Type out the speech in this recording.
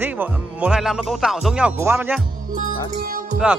125 nó cấu tạo giống nhau của bác nhé. Tức là.